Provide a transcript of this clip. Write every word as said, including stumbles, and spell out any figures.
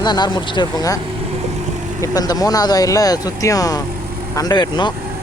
தான் நேரம் முடிச்சுட்டு இருப்போங்க. இப்போ இந்த மூணாவது வயலில் சுற்றியும் அண்டை வெட்டணும்.